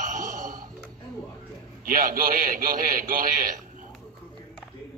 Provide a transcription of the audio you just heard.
Yeah, go ahead, go ahead, go ahead.